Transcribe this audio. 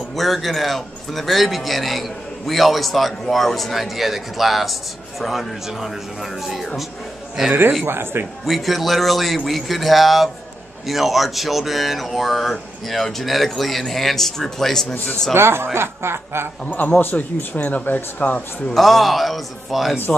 We're gonna, from the very beginning, we always thought GWAR was an idea that could last for hundreds and hundreds and hundreds of years. And it is lasting. We could literally, we could have, you know, our children or, you know, genetically enhanced replacements at some point. I'm also a huge fan of X-Cops too. Oh, that was a fun.